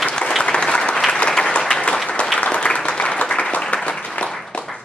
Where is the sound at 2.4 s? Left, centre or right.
Left.